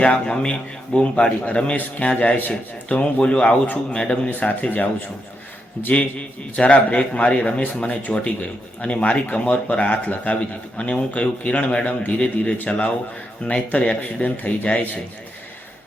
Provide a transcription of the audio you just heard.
Mummy બૂમ પાડી, "રમેશ, ક્યાં જાય છે?" તો હું બોલ્યો, "આવું છું, મેડમની સાથે જાઉં છું." જે જરા બ્રેક મારી રમેશ મને ચોંટી ગયો અને મારી કમર પર હાથ લગાવી દીધો અને હું કહ્યું, "કિરણ મેડમ, ધીરે ધીરે ચલાવો, નહીતર એક્સિડન્ટ થઈ જાય છે."